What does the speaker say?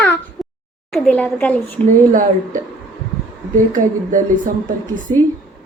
ಹಾಕುದಿಲ್ಲ ಅದು ಗಲೀಜು. Nail art ಬೇಕಾಗಿದ್ದಲ್ಲಿ ಸಂಪರ್ಕಿಸಿ.